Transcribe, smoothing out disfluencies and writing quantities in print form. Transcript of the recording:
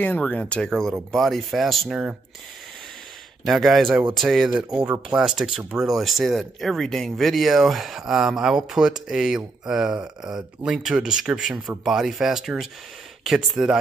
And we're going to take our little body fastener. Now, guys, I will tell you that older plastics are brittle. I say that in every dang video. I will put a link to a description for body fasteners, kits that I